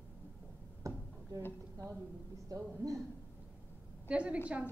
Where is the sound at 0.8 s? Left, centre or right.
Right.